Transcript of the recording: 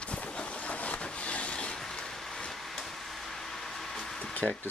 The cactus.